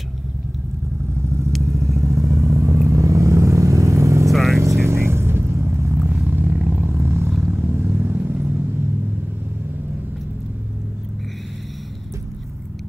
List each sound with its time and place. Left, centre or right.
1.6 s vehicle: right
4.3 s vehicle: centre
4.6 s vehicle: right